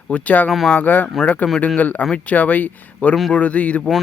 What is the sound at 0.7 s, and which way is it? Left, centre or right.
Speech, left.